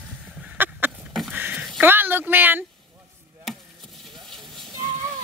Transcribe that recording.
Come on, Luke man.